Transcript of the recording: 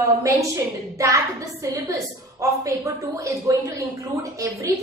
mentioned that the syllabus of paper 2 is going to include everything.